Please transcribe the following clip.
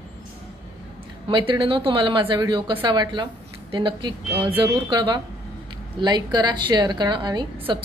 मैत्रिणींनो, तुम्हाला माझा व्हिडिओ कसा वाटला ते नक्की जरूर कळवा. लाईक करा, शेअर करा आणि सबस्क्राईब.